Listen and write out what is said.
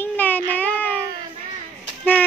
Nana.